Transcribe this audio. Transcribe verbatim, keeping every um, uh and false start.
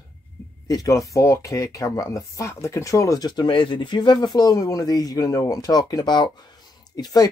It's got a four K camera, and the fact the controller is just amazing. If you've ever flown with one of these, you're gonna know what I'm talking about. It's very